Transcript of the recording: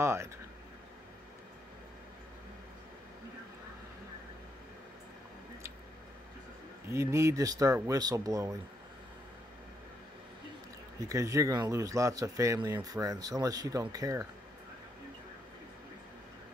You need to start whistleblowing, because you're going to lose lots of family and friends unless you don't care.